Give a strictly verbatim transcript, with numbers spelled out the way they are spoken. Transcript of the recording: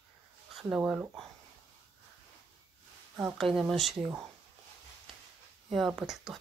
خلا والو، ما لقينا ما نشريو. يا رب تلطف.